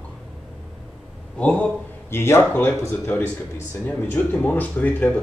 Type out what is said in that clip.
Ovo je jako lepo za teorijska pisanja, međutim, ono što vi treba